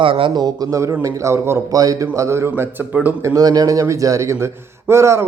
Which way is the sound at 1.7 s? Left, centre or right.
Right.